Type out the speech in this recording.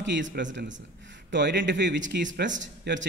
Key is pressed in this. To identify which key is pressed, you are